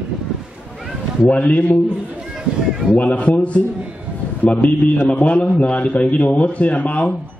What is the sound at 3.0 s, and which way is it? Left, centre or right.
Speech, left.